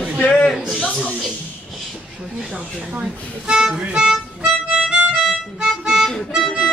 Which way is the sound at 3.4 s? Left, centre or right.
Centre.